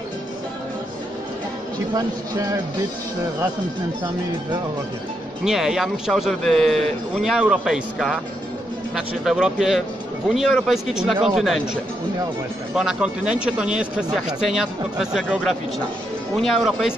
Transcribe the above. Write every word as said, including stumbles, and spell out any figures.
Czy pan chce być razem z Niemcami w Europie? Nie, ja bym chciał, żeby Unia Europejska, znaczy w Europie, w Unii Europejskiej czy Unia na kontynencie? Unia Europejska. Bo na kontynencie to nie jest kwestia No tak. chcenia, tylko kwestia geograficzna. Unia Europejska.